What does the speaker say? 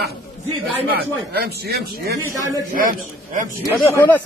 زيد عينك شوي. امشي امشي امشي امشي امشي.